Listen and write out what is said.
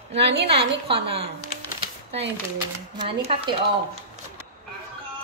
那你看啊，这样子，那你较对哦。